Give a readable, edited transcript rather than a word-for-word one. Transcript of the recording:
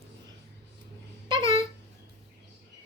Tata.